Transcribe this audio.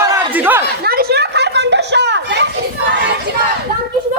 নারী সুরক্ষার কণ্ঠস্বর। রামকৃষ্ণ।